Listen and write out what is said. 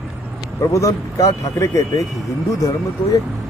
प्रबोधनकार ठाकरे कहते हैं कि हिंदू धर्म तो एक।